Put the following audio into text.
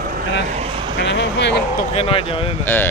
ขนาดห้อยมันตกแค่น้อยเดียวนั่นน่ะ เออ